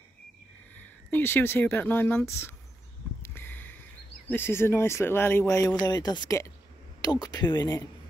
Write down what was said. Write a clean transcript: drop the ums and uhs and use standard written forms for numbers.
I think she was here about 9 months. This is a nice little alleyway, although it does get dog poo in it.